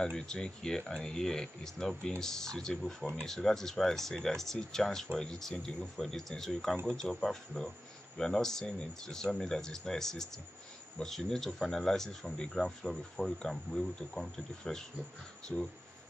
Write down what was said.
Between here and here is not being suitable for me. So that is why I say there is still chance for editing, the room for editing. So you can go to upper floor. You are not seeing it, so doesn't mean that it's not existing, but you need to finalize it from the ground floor before you can be able to come to the first floor. So.